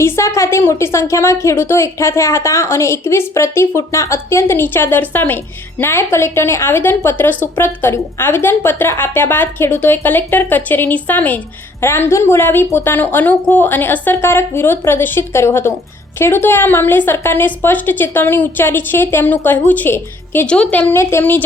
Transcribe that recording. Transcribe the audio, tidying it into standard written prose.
ડીસા ખાતે મોટી સંખ્યામાં ખેડૂતો એકઠા થયા હતા અને 21 પ્રતિ ફૂટના અત્યંત નીચા દર સામે નાયબ કલેક્ટરને આવેદનપત્ર સુપ્રત કર્યું. આવેદનપત્ર આપ્યા બાદ ખેડૂતોએ કલેક્ટર કચેરીની સામે જ રામધૂન બોલાવી પોતાનો અનોખો અને અસરકારક વિરોધ પ્રદર્શિત કર્યો હતો. ખેડૂતોએ આ મામલે સરકારને સ્પષ્ટ ચેતવણી ઉચ્ચારી છે. તેમનું કહેવું છે કે જો તેમને તેમની